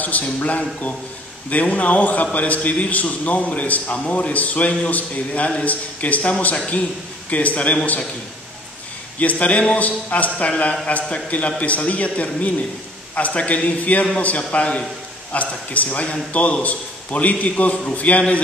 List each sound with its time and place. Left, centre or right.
0.0 s a man's voice: left
9.2 s a man's voice: left